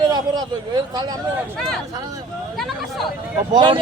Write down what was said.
অপরাধ হইবে তাহলে আমরা কেন করছো?